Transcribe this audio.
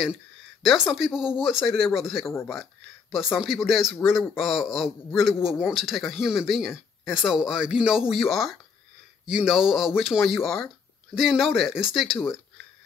There are some people who would say that they'd rather take a robot, but some people that's really would want to take a human being. And so if you know who you are, you know which one you are, then know that and stick to it.